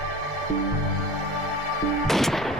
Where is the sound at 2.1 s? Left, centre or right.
Centre.